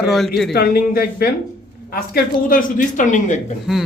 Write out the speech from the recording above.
Royal teddy. Standing দেখবেন, আজকের কবুতর শুধু স্ট্যান্ডিং দেখবেন।